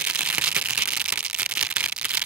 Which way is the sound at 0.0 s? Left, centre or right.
Centre.